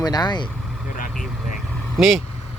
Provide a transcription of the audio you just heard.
ไม่ได้ นี่